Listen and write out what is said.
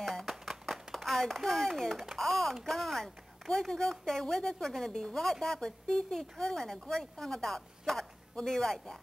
Our time is all gone. Boys and girls, stay with us. We're going to be right back with CC Turtle and a great song about sharks. We'll be right back.